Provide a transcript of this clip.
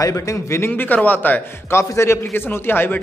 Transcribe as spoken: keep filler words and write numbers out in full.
High betting winning भी करवाता है। काफी सारी एप्लीकेशन होती है हाई बेटिंग।